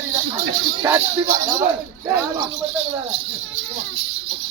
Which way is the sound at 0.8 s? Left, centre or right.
Centre.